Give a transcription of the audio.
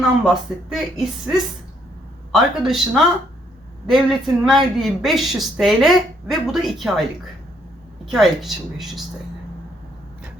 Bahsetti. İşsiz arkadaşına devletin verdiği 500 TL ve bu da 2 aylık. 2 aylık için 500 TL.